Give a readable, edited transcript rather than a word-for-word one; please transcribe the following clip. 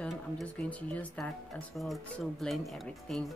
I'm just going to use that as well to blend everything.